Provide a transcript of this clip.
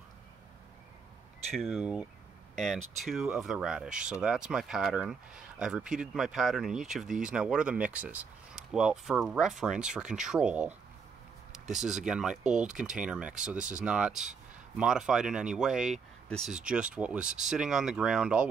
2, and 2 of the radish. So that's my pattern. I've repeated my pattern in each of these. Now, what are the mixes? Well, for reference, for control, this is again my old container mix. So this is not modified in any way. This is just what was sitting on the ground all